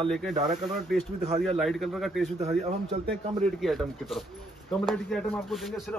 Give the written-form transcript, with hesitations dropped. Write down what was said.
लेके dark colour का test भी दिखा दिया, लाइट कलर का टेस्ट भी दिखा दिया। अब हम चलते हैं कम रेट की आइटम की तरफ। कम रेट की आइटम आपको देंगे सिर्फ।